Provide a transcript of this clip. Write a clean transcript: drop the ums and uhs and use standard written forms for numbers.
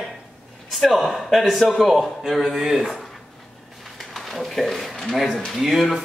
Still, that is so cool. It really is. Okay. And there's a beautiful.